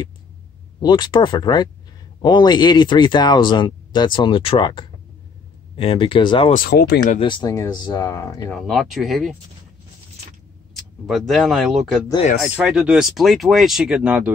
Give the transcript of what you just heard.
Looks perfect, right? Only 83,000 that's on the truck. And because I was hoping that this thing is, you know, not too heavy. But then I look at this. I tried to do a split weight. She could not do